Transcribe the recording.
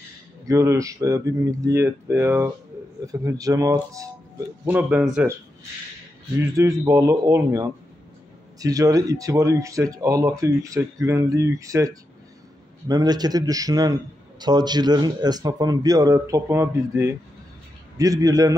görüş veya bir milliyet veya efendim cemaat buna benzer %100 bağlı olmayan, ticari itibarı yüksek, ahlakı yüksek, güvenliği yüksek, memleketi düşünen tacirlerin, esnafların bir araya toplanabildiği, birbirlerine